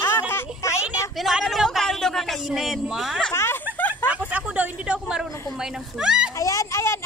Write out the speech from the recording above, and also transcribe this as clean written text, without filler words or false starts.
Kainin. Paano daw kakainin? Tapos ako daw, hindi daw ako marunong kumain ng suman. Ayan, ayan.